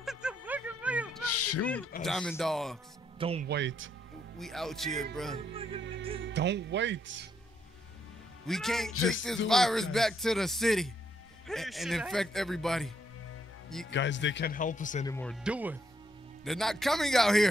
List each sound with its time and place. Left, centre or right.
0.0 s a sound: centre
1.2 s a sound: left
2.0 s speech: centre
3.2 s speech: centre
3.4 s speech: right
4.4 s speech: centre
5.8 s music: right
6.2 s speech: right
8.5 s speech: centre
13.8 s speech: left
15.0 s speech: centre